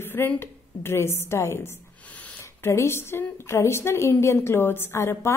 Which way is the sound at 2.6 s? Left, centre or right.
Left.